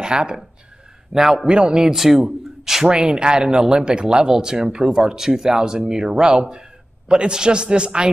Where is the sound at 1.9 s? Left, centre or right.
Centre.